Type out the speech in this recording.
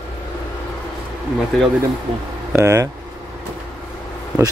O material dele é muito bom. É.